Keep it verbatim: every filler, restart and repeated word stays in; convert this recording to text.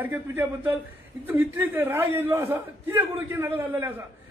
सारकें तुज्या बद्दल एकदम इतली ते राग येयल्लो आसा, कितें करूं कितें नाका जाल्लेलें आसा.